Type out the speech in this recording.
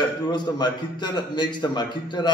Du hast eine Makita, möchtest eine Makita.